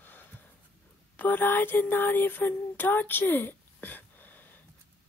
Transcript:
But I did not even touch it.